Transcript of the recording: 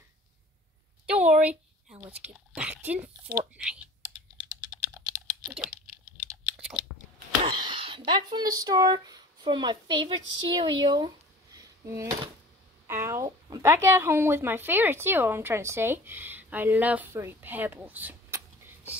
Don't worry. Now let's get back in Fortnite. Let's go. Back from the store for my favorite cereal. Ow. I'm back at home with my favorite cereal, I'm trying to say. I love Fruity Pebbles.